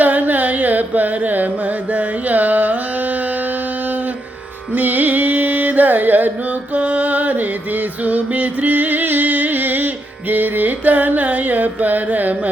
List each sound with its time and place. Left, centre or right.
0.0 s carnatic music: right
4.7 s carnatic music: right
6.7 s music: right